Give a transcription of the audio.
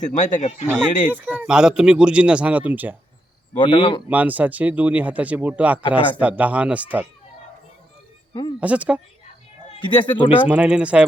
माहित आहे का तुम्ही येडे आहेत. मग आता तुम्ही गुरुजींना सांगा तुमच्या बोटाला की माणसाचे दोन्ही हाताचे बोट 11 11 असतात, 10 नसतात. असंच का? किती असतात बोटं? तुम्हीच म्हणाले ना साहेब.